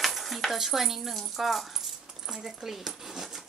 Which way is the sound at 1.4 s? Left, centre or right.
Centre.